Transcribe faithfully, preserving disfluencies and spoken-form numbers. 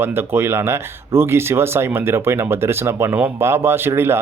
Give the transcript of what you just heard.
வந்த கோயிலான ரூகி சிவசாய் மந்திரை போய் நம்ம தரிசனம் பண்ணுவோம். பாபா ஷிரடியில்.